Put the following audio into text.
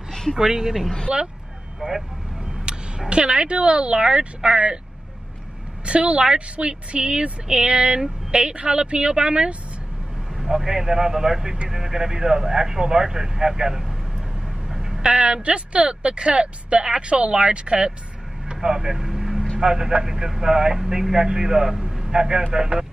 What are you getting? Hello? Go ahead. Can I do a large or two large sweet teas and 8 jalapeno bombers? Okay, and then on the large sweet teas, is it going to be the actual large or half gallon? Just the cups, the actual large cups. Oh, okay. I was just asking because I think actually the half gallons are a little.